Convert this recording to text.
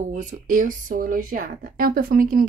Uso, eu sou elogiada. É um perfume que ninguém